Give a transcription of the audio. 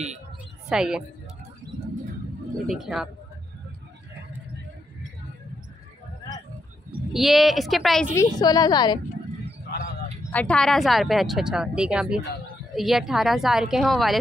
सही है। ये देखें आप, ये इसके प्राइस भी 16,000 है, 18,000 रुपये। अच्छा, देखें आप, ये 18,000 के हैं और वाले।